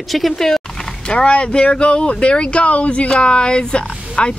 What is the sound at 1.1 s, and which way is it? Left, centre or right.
Speech, left.